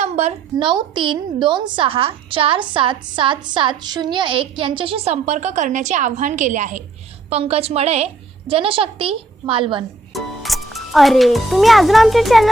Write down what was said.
Number 9326477701 यांच्याशी संपर्क करण्याचे आवाहन केले आहे. पंकज मळे, जनशक्ती, मालवण. अरे, तुम्ही अजून आमच्या चॅनल.